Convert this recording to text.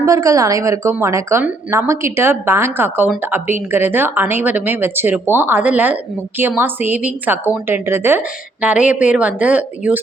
நண்பர்கள் அனைவருக்கும் வணக்கம். நம்மக்கிட்ட பேங்க் அக்கவுண்ட் அப்படிங்கிறது அனைவருமே வச்சுருப்போம். அதில் முக்கியமாக சேவிங்ஸ் அக்கௌண்ட்டுன்றது நிறைய பேர் வந்து யூஸ்.